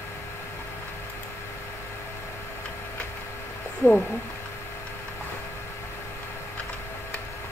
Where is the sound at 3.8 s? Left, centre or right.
Left.